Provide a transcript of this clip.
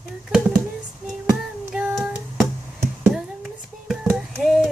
You're gonna miss me when I'm gone. You're gonna miss me by my hair.